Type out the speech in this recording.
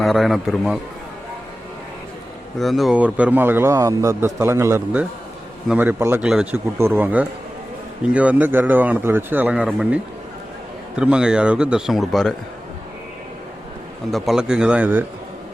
நாராயண பெருமாள். இது வந்து ஒவ்வொரு பெருமாள்களும் அந்தந்த ஸ்தலங்கள்லேருந்து இந்த மாதிரி பல்லக்கில் வச்சு கூப்பிட்டு வருவாங்க. இங்கே வந்து கருட வாகனத்தில் வச்சு அலங்காரம் பண்ணி திருமங்கை ஆழ்வாருக்கு தரிசனம் கொடுப்பாரு. அந்த பல்லக்குங்க தான் இது.